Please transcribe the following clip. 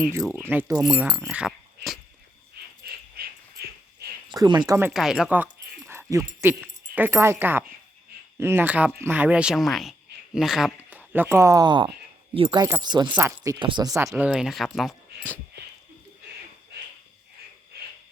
อยู่ในตัวเมืองนะครับ คือมันก็ไม่ไกลแล้วก็ อยู่ติดใกล้ๆกับ นะครับมหาวิทยาลัยเชียงใหม่นะครับ แล้วก็ อยู่ใกล้กับสวนสัตว์ ติดกับสวนสัตว์เลยนะครับเนาะ